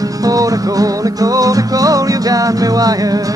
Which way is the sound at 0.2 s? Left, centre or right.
Right.